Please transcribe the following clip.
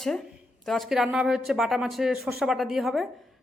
তো আজকে রান্না হবে হচ্ছে বাটা মাছের সর্ষে বাটা দিয়ে হবে।